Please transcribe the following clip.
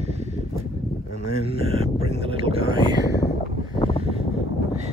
And then bring the little guy.